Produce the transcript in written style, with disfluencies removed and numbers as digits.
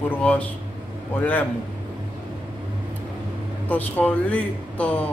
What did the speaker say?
Υπουργός Πολέμου. Το.